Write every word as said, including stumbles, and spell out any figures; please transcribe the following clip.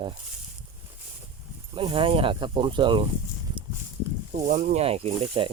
มันหายากครับผมช่วงนี้ ตัวมันใหญ่ขึ้นไปใส่